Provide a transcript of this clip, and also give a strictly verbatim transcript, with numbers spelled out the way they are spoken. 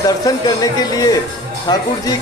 दर्शन करने के लिए ठाकुर जी।